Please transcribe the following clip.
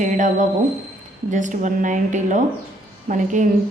Shade అవ్వవు. Just 190లో మనకి.